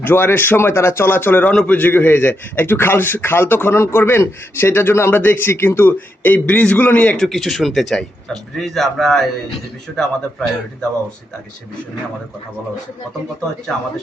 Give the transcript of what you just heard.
জোয়ারের সময় তারা চলাচলের অনুপযোগী হয়ে যায়। একটু খাল খাল তো খনন করবেন, সেটার জন্য আমরা দেখছি, কিন্তু এই ব্রিজগুলো নিয়ে একটু কিছু শুনতে চাই। ব্রিজ আমরা এই যে বিষয়টা আমাদের প্রায়োরিটি দেওয়া উচিত, আগে সে বিষয় নিয়ে আমাদের কথা বলা উচিত। প্রথম কথা হচ্ছে আমাদের।